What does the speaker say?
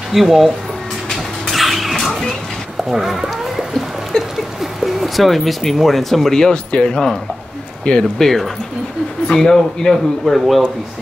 You won't. Oh. Somebody missed me more than somebody else did, huh? Yeah, the bear. So you know where loyalty stands.